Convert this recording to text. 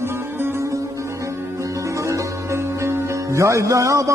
Yaylaya.